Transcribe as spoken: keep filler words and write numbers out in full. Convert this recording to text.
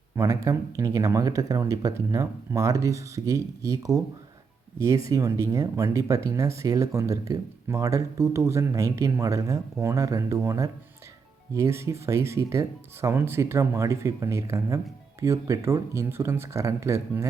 வணக்கம். இன்றைக்கி நம்மகிட்ட இருக்கிற வண்டி பார்த்திங்கன்னா மாருதி சுசுகி ஈகோ ஏசி வண்டிங்க. வண்டி பார்த்திங்கன்னா சேலுக்கு வந்திருக்கு. Model two thousand nineteen மாடலுங்க. ஓனர் ரெண்டு owner. A C five seater seven சீட்டராக modify பண்ணியிருக்காங்க. Pure petrol, insurance கரண்ட்டில் இருக்குங்க.